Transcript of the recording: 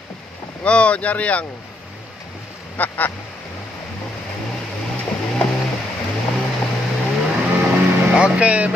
Ngo nyaring. Okey.